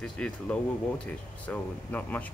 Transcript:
This is lower voltage, so not much.